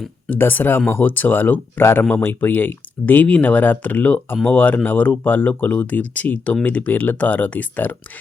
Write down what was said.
దసరా మహోత్సవాలు ప్రారంభమైపోయాయి. దేవీ నవరాత్రుల్లో అమ్మవారు నవరూపాల్లో కొలువు తీర్చి 9 పేర్లతో ఆరాధిస్తారు.